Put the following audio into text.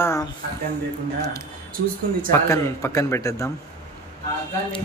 అర్థం లేకుండా చూసుకుంది. పక్కన పెట్టేద్దాం.